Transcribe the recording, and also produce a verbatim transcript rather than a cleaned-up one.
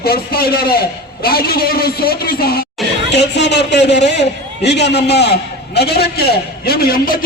ಕೊಡಿಸ್ತಾ ಇದ್ದಾರೆ. ರಾಜುಗೌಡರು ಸೋತ್ರು ಸಹ ಕೆಲಸ ಮಾಡ್ತಾ ಇದ್ದಾರೆ. ಈಗ ನಮ್ಮ ನಗರಕ್ಕೆ ಏನು ಎಂಬತ್ತು.